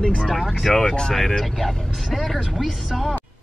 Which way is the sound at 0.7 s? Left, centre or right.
Centre.